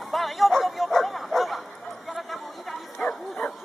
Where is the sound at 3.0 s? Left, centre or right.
Centre.